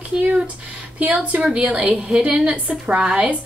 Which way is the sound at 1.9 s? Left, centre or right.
Right.